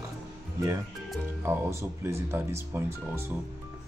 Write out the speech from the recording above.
Yeah, I'll also place it at this point also.